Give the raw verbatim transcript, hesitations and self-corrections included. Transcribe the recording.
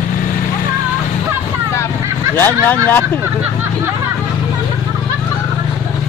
Yan, yan, yan.